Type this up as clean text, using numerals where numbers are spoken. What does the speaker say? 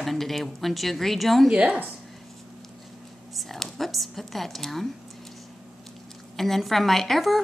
Today, wouldn't you agree, Joan? Yes. So, whoops, put that down. And then from my ever